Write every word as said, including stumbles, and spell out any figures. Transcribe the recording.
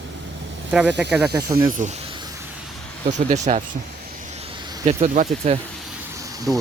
Треба таке за те, що внизу. То, що дешевше. п'ятсот двадцять це.